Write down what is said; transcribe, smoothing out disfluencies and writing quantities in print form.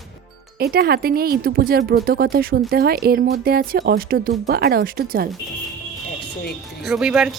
এটা হাতে নিয়ে ইতু পূজার ব্রত কথা শুনতে হয়। এর মধ্যে আছে অষ্টদুব্বা আর অষ্টচাল। 131। রবিবার।